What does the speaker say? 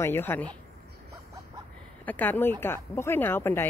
อยอยู่ค่ะนี่ อากาศมื้อนี้ก็บ่ค่อยหนาวปานใด